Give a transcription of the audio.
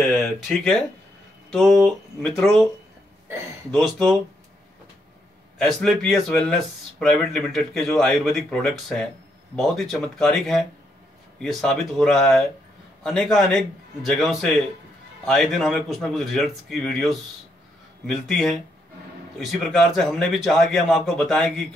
ठीक है, तो मित्रों, दोस्तों, Asclepius wellness private limited के जो आयुर्वेदिक प्रोडक्ट्स हैं बहुत ही चमत्कारिक हैं, ये साबित हो रहा है। अनेकानेक जगहों से आए दिन हमें कुछ ना कुछ रिजल्ट्स की वीडियोस मिलती हैं। तो इसी प्रकार से हमने भी चाहा कि हम आपको बताएं कि।